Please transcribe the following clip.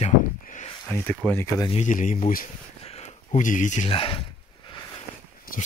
Они такое никогда не видели, им будет удивительно. Потому